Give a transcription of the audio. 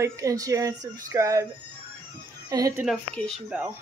Like and share and subscribe and hit the notification bell.